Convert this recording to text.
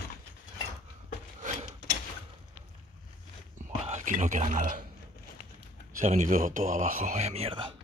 Buah, aquí no queda nada. Se ha venido todo abajo, vaya mierda.